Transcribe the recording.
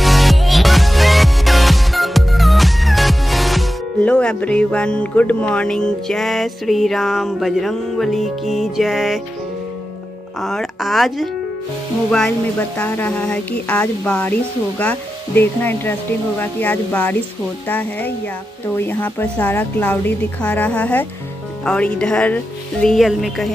Hello everyone, good morning, जय श्री राम, बजरंगबली की जय। और आज मोबाइल में बता रहा है कि आज बारिश होगा। देखना इंटरेस्टिंग होगा कि आज बारिश होता है या तो। यहाँ पर सारा क्लाउडी दिखा रहा है और इधर रियल में कहें।